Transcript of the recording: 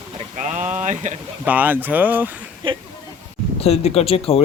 अरे काय? बाज. तिकडचे खवळे.